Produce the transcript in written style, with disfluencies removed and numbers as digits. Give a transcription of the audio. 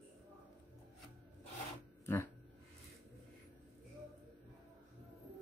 Nah.